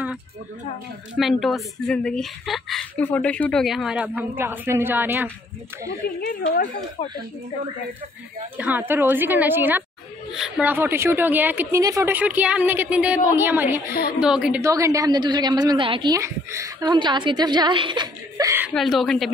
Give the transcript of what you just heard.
हाँ, मेंटोस ज़िंदगी। Photo shoot हो गया हमारा, अब हम क्लास लेने जा रहे हैं। हाँ तो रोज़ ही करना चाहिए ना। बड़ा फ़ोटो शूट हो गया है। कितनी देर फ़ोटो शूट किया हमने, कितनी देर हो गई हमारी? 2 घंटे। 2 घंटे हमने दूसरे कैंपस में ज़ाया किए हैं। अब हम क्लास की तरफ जा रहे हैं। वेल 2 घंटे।